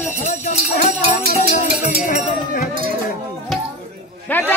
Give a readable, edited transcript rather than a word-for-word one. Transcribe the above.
बैठ।